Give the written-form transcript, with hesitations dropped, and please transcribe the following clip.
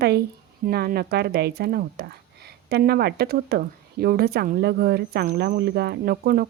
नकार द्यायचा नव्हता. त्यांना वाटत होतं, एवढं चांगलं घर, चांगला मुलगा, नको नको.